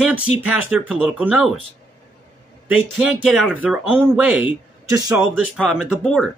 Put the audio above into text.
Can't see past their political nose. They can't get out of their own way to solve this problem at the border.